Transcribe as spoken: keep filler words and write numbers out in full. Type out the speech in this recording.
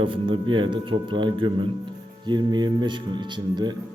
Etrafında bir yerde toprağa gömün. yirmi yirmi beş gün içinde.